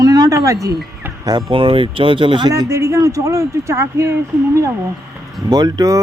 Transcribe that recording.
8:45 বাজে। হ্যাঁ, 15 মিনিট। চলো চলো। তাহলে আর দেরি কেন, চলো একটু চা খেয়ে এসে নেমে যাবো। বল্টু।